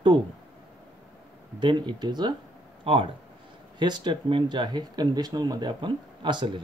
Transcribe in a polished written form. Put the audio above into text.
2, then it is a odd. Hey statement जे आहे कंडिशनलमध्ये आपण असं लिहिलं.